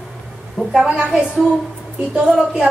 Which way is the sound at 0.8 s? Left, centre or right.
Right.